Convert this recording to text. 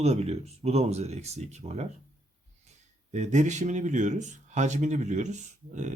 Da biliyoruz. Bu da 10 üzeri eksi 2 molar. Derişimini biliyoruz. Hacmini biliyoruz.